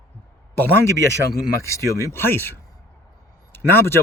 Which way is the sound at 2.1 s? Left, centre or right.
Left.